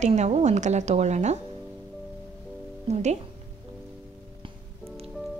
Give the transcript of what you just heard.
ನಾವು ಒಂದು ಕಲರ್ ತೊಗೊಳ್ಳೋಣ ನೋಡಿ.